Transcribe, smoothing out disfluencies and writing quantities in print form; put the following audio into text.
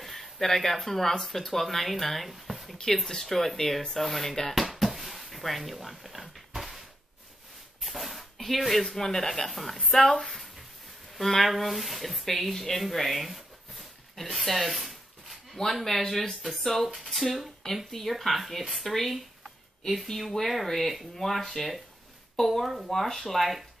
that I got from Ross for $12.99. The kids destroyed theirs, so I went and got a brand new one for them. Here is one that I got for myself. For my room, it's beige and gray. And it says, 1 measures the soap. 2, empty your pockets. 3, if you wear it, wash it. 4, wash light.